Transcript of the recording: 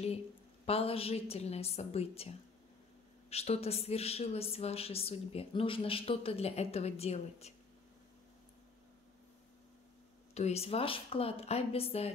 Положительное событие. Что-то свершилось в вашей судьбе. Нужно что-то для этого делать. То есть ваш вклад обязательно.